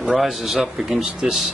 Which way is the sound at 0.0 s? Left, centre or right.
Centre.